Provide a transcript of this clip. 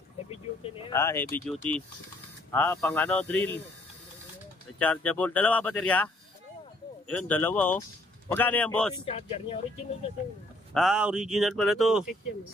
Heavy duty na yan. Ah, heavy duty. Ah, pang ano, drill. Rechargeable. Dalawa baterya? Ayun, dalawa oh. Magkano yan, boss? Yung charger niya, original kasi. Ah, original pala to. Yan.